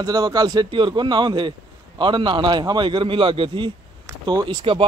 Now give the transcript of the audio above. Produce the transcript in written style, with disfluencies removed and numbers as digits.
जरा कल सेटी और कौन ना होंदे, आड़े नहाना है। हाँ भाई, गर्मी लाग गई थी तो इसके बाद।